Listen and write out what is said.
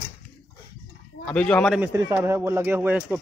अभी जो हमारे मिस्त्री साहब है वो लगे हुए हैं इसको।